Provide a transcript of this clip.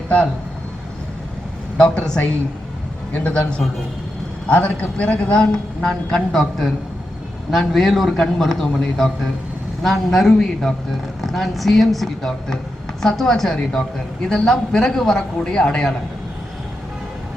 கேட்டால் டாக்டர் சை என்று தான் சொல்வோம். அதற்கு பிறகுதான் நான் கண் டாக்டர், நான் வேலூர் கண் மருத்துவமனை டாக்டர், நான் நறுவி டாக்டர், நான் CMC doctor, Sathuvachari doctor, இதெல்லாம் பிறகு வரக்கூடிய அடையாளங்கள்.